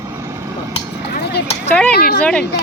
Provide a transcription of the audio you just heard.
చూడండి, ఇటు చూడండి.